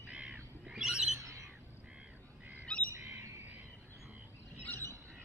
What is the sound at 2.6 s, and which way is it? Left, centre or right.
Bird, centre.